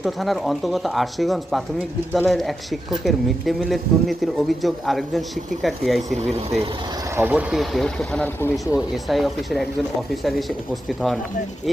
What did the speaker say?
থানার অন্তর্গত আরশিগঞ্জ প্রাথমিক বিদ্যালয়ের এক শিক্ষকের মিড ডে মিলের দুর্নীতির অভিযোগ আরেকজন শিক্ষিকা টিআইসির বিরুদ্ধে। খবর পেয়ে তেহট্ট থানার পুলিশ ও এসআই অফিসের একজন অফিসার এসে উপস্থিত হন।